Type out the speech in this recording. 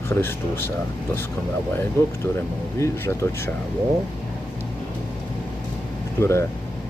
Chrystusa doskonałego, który mówi, że to ciało, które